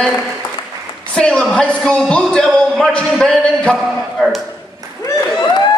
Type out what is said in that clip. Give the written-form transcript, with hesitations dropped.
Salem High School Blue Devil Marching Band and Guard.